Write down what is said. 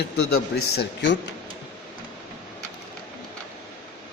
To the bridge circuit.